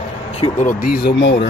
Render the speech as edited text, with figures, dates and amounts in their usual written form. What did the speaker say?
Cute little diesel motor.